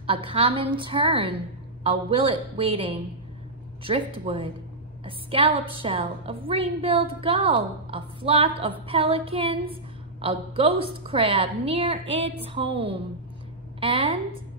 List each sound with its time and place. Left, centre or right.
0.0 s a woman's voice: centre